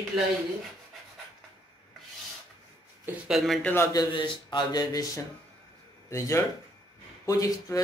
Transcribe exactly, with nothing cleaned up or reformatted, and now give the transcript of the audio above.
Experimental observation result whose.